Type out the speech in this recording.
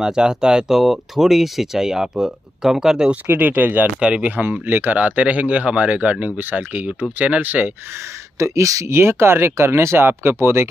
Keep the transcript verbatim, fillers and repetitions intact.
चाहता है तो थोड़ी सिंचाई आप कम कर दें। उसकी डिटेल जानकारी भी हम लेकर आते रहेंगे हमारे गार्डनिंग विशाल के यूट्यूब चैनल से। तो इस यह कार्य करने से आपके पौधे।